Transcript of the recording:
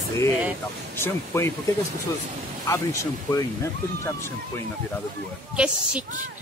E tal. Champanhe, por que que as pessoas abrem champanhe, né? Por que a gente abre champanhe na virada do ano? Porque é chique.